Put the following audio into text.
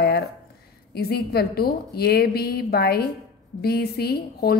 Is equal to AB by BC whole.